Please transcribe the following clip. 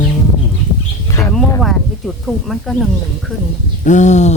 แต่เมื่อวานไปจุดธูปมันก็11ขึ้น เออ